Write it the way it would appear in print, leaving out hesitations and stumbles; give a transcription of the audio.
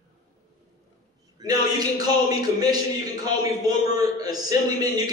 Now, you can call me commissioner, you can call me former assemblyman, you